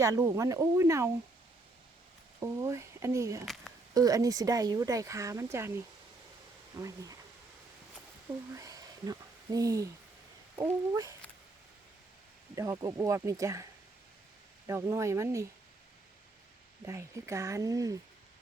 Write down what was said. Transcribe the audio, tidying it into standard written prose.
จ้ะ ลูกมัน โอ้ย เน่า โอ้ย อันนี้ก็ เออ อันนี้สิได้อยู่ ได้ขามันจ้ะนี่ เอาไว้เนี่ย โอ้ย เนาะ นี่ โอ้ย ดอกอวบๆ นี่จ้ะ ดอกน้อยมันนี่ ได้คือกัน